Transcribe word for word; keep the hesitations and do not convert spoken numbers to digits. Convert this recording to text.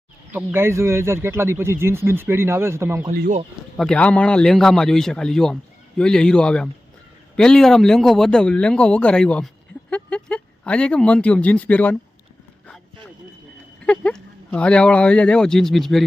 તો ગાઈઝ, એજાજ કેટલા દી પછી જીન્સ બીન્સ પહેરીને આવે છે, તમે આમ ખાલી જુઓ. બાકી આ માણા લેંઘામાં જોઈ છે, ખાલી જુઓ આમ જોઈ લે, હીરો આવે આમ. પહેલી વાર આમ લેંઘો વદર લેંઘો વગર આવ્યો આમ. આજે કેમ મન થયું આમ જીન્સ પહેરવાનું? આજે આવડા એજાજ આવ્યો જીન્સ બીન્સ પહેરી.